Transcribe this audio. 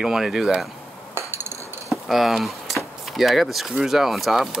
You don't want to do that. Yeah, I got the screws out on top,